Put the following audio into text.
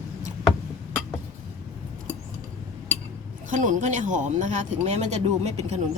ขนุนก็เนี่ยหอมนะคะ ถึงแม้มันจะดูไม่เป็นขนุน